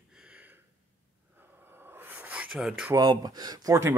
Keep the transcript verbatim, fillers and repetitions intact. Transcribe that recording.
twelve, fourteen.